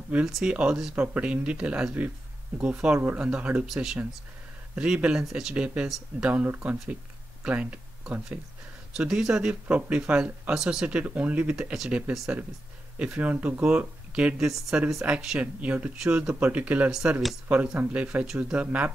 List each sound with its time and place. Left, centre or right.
0.3 s speech: centre
3.6 s speech: centre
13.0 s speech: centre